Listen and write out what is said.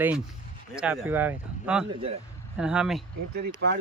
લઈને ચા પીવા આવે તો. હા, અને સામે.